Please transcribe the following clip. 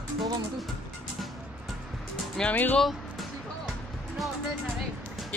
Pues vamos tú. Mi amigo. No, César.